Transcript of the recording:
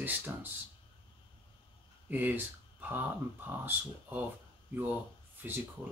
Existence is part and parcel of your physical.